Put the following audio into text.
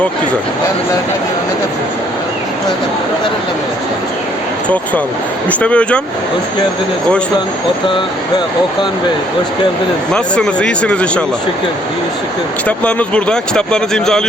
Çok güzel. Kendilerine bir hedef seçiyorlar. Bu hedefleri belirlemeye çalışıyorlar. Çok sağ olun. Müştebe Hocam, Hoş geldiniz. Hoş Ozan Ota ve Okan Bey. Hoş geldiniz. Nasılsınız? İyisiniz inşallah. İyi şükür, iyi şükür. Kitaplarınız burada. Kitaplarınızı imzalıyorsunuz.